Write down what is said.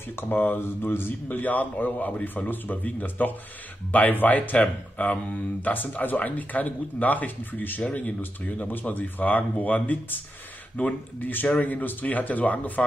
4,07 Milliarden Euro, aber die Verluste überwiegen das doch bei weitem. Das sind also eigentlich keine guten Nachrichten für die Sharing-Industrie und da muss man sich fragen, woran liegt's? Nun, die Sharing-Industrie hat ja so angefangen.